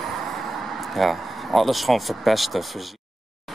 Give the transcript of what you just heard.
Ja, alles gewoon verpesten.